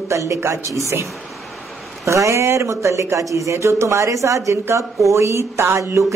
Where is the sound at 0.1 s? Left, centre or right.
Right.